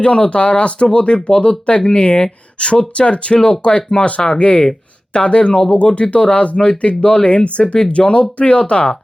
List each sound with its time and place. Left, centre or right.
0.0 s speech: left